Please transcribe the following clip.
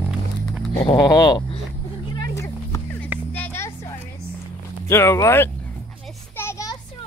Oh. Get out of here. I'm a stegosaurus. You're what? I'm a stegosaurus.